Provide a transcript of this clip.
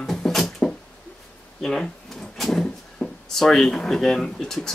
You know, sorry again, it took